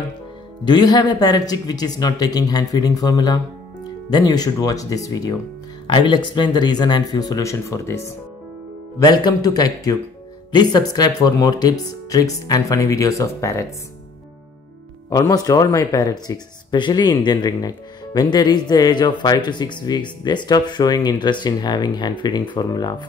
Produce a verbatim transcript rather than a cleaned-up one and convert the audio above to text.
Do you have a parrot chick which is not taking hand feeding formula? Then you should watch this video. I will explain the reason and few solution for this. Welcome to CatCube. Please subscribe for more tips, tricks and funny videos of parrots. Almost all my parrot chicks, especially Indian ringneck, when they reach the age of five to six weeks, they stop showing interest in having hand feeding formula.